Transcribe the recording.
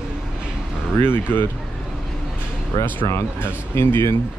A really good restaurant, has Indian,